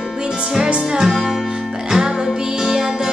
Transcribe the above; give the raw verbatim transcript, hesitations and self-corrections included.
Winter snow, but I'ma be under.